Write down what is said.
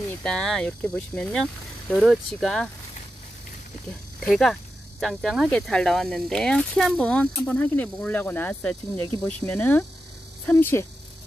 이렇게 보시면요, 여러 지가 이렇게 대가 짱짱하게 잘 나왔는데요. 키 한번 확인해 보려고 나왔어요. 지금 여기 보시면은 30.